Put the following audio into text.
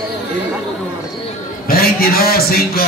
22-5.